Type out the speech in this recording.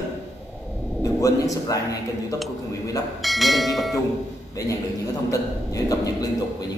Đừng quên nhấn subscribe ngay kênh YouTube của Khương Nguyễn Vlog, nhớ đăng ký bật chuông để nhận được những thông tin, những cập nhật liên tục về những.